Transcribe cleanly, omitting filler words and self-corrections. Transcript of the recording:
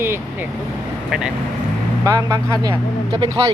นี่ไปไหน บางคันเนี่ยจะเป็นคอย